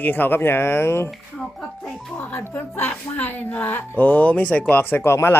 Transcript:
กินข้าวกับหยัง เอากับไส้กรอกอันเพิ่นฝากมาให้นั่นละ โอ้ มีไส้กรอก ไส้กรอกมาหล